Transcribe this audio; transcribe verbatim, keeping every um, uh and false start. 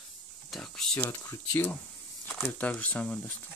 Так, все открутил. Теперь так же самое достал.